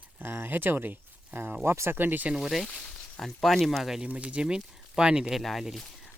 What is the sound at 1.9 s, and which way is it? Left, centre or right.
Speech, right.